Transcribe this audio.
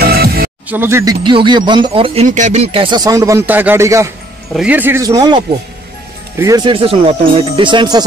चलो जी, डिग्गी होगी बंद। और इन कैबिन कैसा साउंड बनता है गाड़ी का, रियर सीट से सुनवाऊं आपको, रियर सीट से सुनवाता हूँ, एक डिसेंट सा।